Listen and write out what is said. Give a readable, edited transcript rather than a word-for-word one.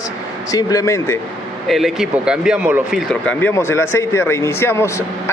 Simplemente el equipo, cambiamos los filtros, cambiamos el aceite, reiniciamos.